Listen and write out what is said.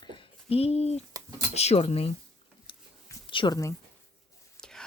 І чорний. Чорний.